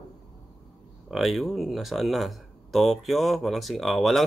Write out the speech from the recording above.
Ayun, nasaan na? Tokyo, walang